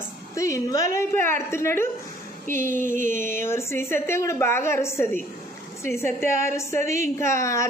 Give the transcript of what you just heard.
మస్తు ఇన్వాల్వ్ అయిపోయి ఆడుతున్నాడు. ఈ ఎవరు శ్రీ సత్య కూడా బాగా అరుస్తుంది, శ్రీ సత్య అరుస్తుంది. ఇంకా.